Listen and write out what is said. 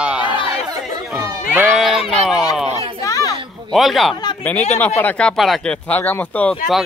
Bueno. Olga, venite más para acá para que salgamos todos.